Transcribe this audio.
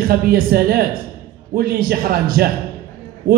الانتخابية سالات، واللي نجح راه نجح.